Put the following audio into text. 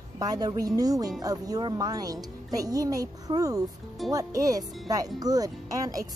by the renewing of your mind, that ye may prove what is that good and